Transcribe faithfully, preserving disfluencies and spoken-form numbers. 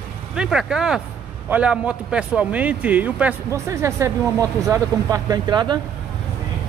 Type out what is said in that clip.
Vem pra cá, olhar a moto pessoalmente. E o pessoal, vocês recebem uma moto usada como parte da entrada? Sim.